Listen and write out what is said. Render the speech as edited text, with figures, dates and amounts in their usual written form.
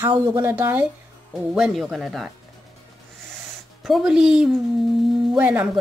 How you're gonna die or when you're gonna die? Probably when I'm